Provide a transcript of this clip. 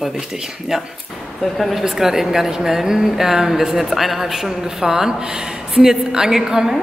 Voll wichtig, ja. So, ich konnte mich bis gerade eben gar nicht melden. Wir sind jetzt 1,5 Stunden gefahren, sind jetzt angekommen.